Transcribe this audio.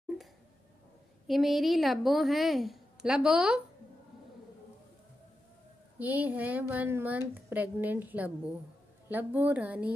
ये मेरी लब्बो है। लब्बो, ये है 1 मंथ प्रेग्नेंट लब्बो। लब्बो रानी।